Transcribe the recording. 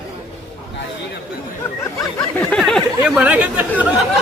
हे म्हणा.